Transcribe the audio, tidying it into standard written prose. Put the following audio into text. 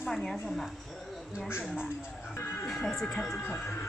妈，你要什么？你要什么？还是看镜头。